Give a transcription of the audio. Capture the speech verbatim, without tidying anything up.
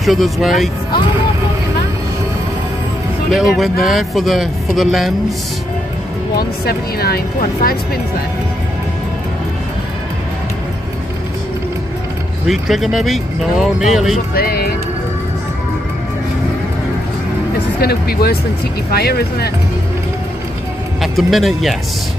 Other's way. Oh no, I've got it. Little win there for the for the Lems. one seventy-nine. Come on, five spins left. Re-trigger maybe? No, no, nearly. Up there. This is going to be worse than Tiki Fire, isn't it? At the minute, yes.